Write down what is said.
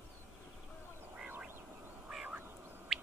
(no speech)